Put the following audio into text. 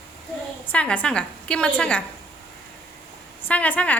सांगा सांगा, किंमत सांगा, सांगा सांगा.